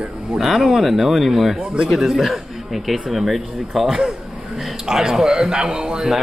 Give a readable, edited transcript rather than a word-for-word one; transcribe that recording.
I don't want to know anymore. Look at this. In case of emergency, call. I just put 911.